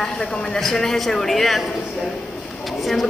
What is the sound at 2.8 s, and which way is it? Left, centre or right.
Speech, centre.